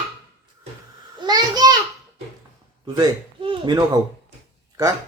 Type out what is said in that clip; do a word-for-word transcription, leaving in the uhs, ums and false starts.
माझे. तुझे me know खाऊ का?